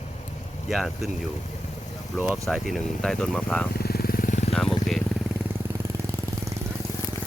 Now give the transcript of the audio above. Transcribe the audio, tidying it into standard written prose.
หญ้าขึ้นอยู่ blow off สายที่1ใต้ต้นมะพร้าว น้ำโอเค